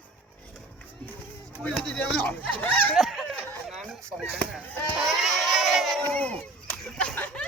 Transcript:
ตรงนั้นอ่ะ